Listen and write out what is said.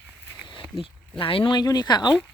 นี่หลายหน่วยอยู่นี่ค่ะ เอ้า